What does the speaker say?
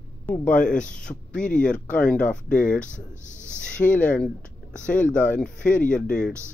To buy a superior kind of dates, sell the inferior dates.